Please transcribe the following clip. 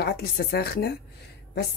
طلعت لسه ساخنة بس.